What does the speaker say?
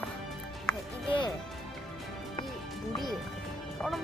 네, 이게 이 물이 얼음.